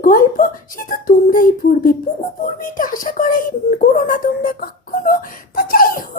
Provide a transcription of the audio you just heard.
গল্প সে তো তোমরাই পড়বে, পুকু পড়বে এটা আশা করাই করো না তোমরা কখনো। তা যাই হোক।